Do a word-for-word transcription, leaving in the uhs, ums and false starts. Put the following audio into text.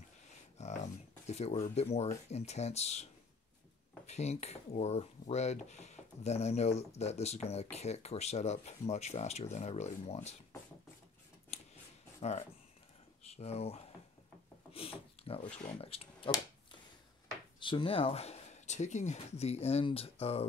Um, if it were a bit more intense pink or red, then I know that this is gonna kick or set up much faster than I really want. All right, so that looks well mixed. Okay, so now taking the end of